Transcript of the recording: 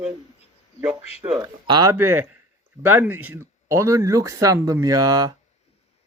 Yapıştı. Abi ben onun Luke sandım ya.